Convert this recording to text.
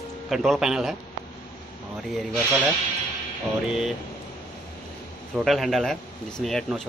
Control panel है और ये रिवर्सल है और ये थ्रोटल हैंडल है जिसमें 8 नॉच।